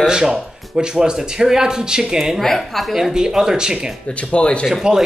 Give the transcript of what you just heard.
Show, which was the teriyaki chicken, right? Popular. And the other chicken. The Chipotle chicken. Chipotle.